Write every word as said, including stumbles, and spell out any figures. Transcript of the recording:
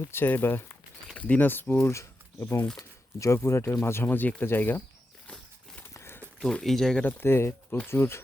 হচ্ছে বা দিনাজপুর এবং জয়পুরহাটের মাঝামাঝি একটা জায়গা। তো এই জায়গাটাতে প্রচুর।